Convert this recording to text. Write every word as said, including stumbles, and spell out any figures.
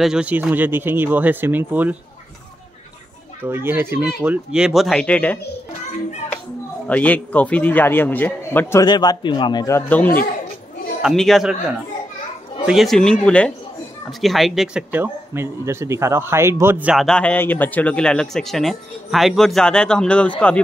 जो चीज़ मुझे दिखेंगी वो है स्विमिंग पूल। तो ये है स्विमिंग पूल, ये बहुत हाइटेड है। और ये कॉफ़ी दी जा रही है मुझे, बट थोड़ी देर बाद पीऊँगा मैं, थोड़ा दो मिनट अम्मी के पास रख दो ना। तो ये स्विमिंग पूल है, अब इसकी हाइट देख सकते हो, मैं इधर से दिखा रहा हूँ, हाइट बहुत ज़्यादा है। ये बच्चे लोग के लिए अलग सेक्शन है, हाइट बहुत ज़्यादा है तो हम लोग उसको अभी।